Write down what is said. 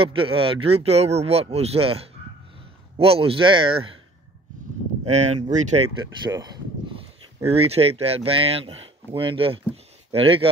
Drooped over what was there and retaped it. So we retaped that van window. That it got